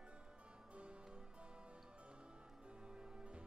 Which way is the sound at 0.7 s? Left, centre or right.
Right.